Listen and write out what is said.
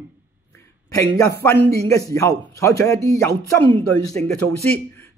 平日訓練嘅時候，採取一啲有針對性嘅措施。